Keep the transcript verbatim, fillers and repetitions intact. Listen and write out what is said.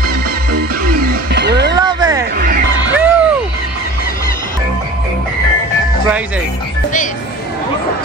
Love it! Woo! Crazy. This.